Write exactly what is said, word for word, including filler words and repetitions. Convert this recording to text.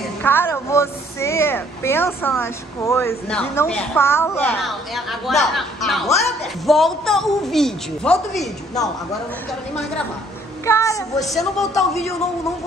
Cara, você pensa nas coisas e não Não, pera, fala. Pera, não, é, agora não, não, não. Agora pera. Volta o vídeo. Volta o vídeo. Não, agora eu não quero nem mais gravar. Cara. Se você não voltar o vídeo, eu não, não vou.